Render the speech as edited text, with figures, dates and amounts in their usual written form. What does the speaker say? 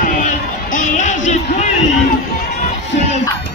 Elijah Green says.